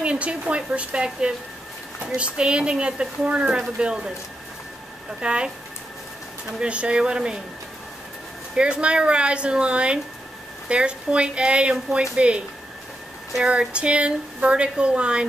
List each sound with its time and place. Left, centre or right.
0.0 s speech: centre
5.2 s speech: centre
6.6 s speech: centre
8.5 s speech: centre